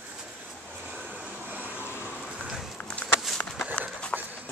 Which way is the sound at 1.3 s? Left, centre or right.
Right.